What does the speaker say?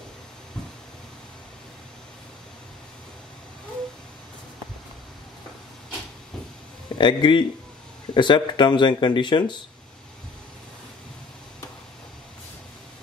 Agree, accept terms and conditions.